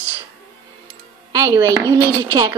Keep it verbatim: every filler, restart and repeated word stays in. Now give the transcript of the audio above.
Anyway, you need to check.